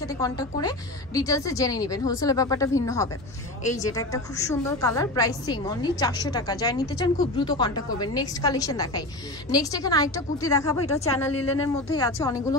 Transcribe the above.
সাথে কন্ট্যাক্ট করে ডিটেলসে জেনে নেবেন, হোলসেলের ব্যাপারটা ভিন্ন হবে। এই যেটা একটা খুব সুন্দর colour, price same only 400 টাকা। যাই নিতে চান খুব দ্রুত কন্ট্যাক্ট করবেন। নেক্সট কালেকশন দেখাই। নেক্সট এখানে আরেকটা কুর্তি দেখাবো, এটা চ্যানেল লিলেনের মধ্যেই আছে, অনেকগুলো।